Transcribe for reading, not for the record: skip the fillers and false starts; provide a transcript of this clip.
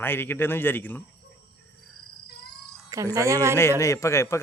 ഇരിക്കട്ടെ എന്ന് വിചാരിക്കുന്നു. കണ്ടാ ഞാൻ എന്നെ എപ്പോൾ.